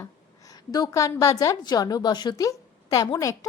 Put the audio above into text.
দোকান বাজার জনবসতি তেমন একটা।